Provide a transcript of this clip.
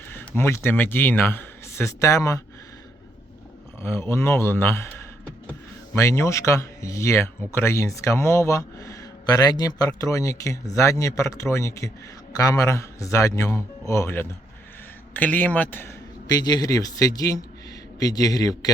Мультимедійна система, оновлена менюшка, є українська мова, передні парктроніки, задні парктроніки, камера заднього огляду. Клімат, підігрів сидінь, підігрів.